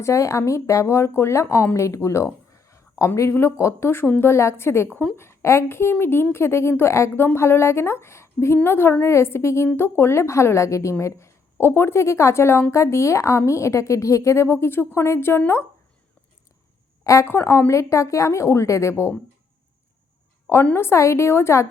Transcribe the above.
যায় আমি ব্যবহার করলাম অমলেটগুলো। অমলেটগুলো কত সুন্দর লাগছে দেখুন। একঘেয়েমি ডিম খেতে কিন্তু একদম ভালো লাগে না, ভিন্ন ধরনের রেসিপি কিন্তু করলে ভালো লাগে ডিমের। ওপর থেকে কাঁচা লঙ্কা দিয়ে আমি এটাকে ঢেকে দেবো কিছুক্ষণের জন্য। এখন অমলেটটাকে আমি উল্টে দেব অন্য সাইডেও, যাতে।